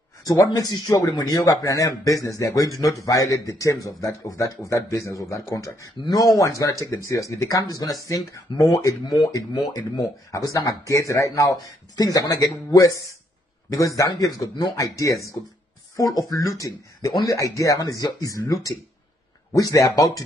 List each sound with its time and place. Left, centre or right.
0.3 s speech: left